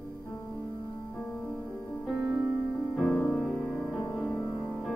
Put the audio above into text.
(no speech)